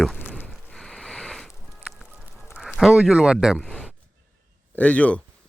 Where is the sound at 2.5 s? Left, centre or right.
Centre.